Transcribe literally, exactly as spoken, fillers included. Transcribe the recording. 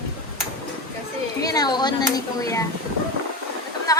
Kasi Hindi na, on na ni Kuya. Gutom na.